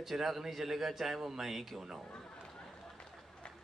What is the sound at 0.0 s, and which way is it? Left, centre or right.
A man's voice, centre.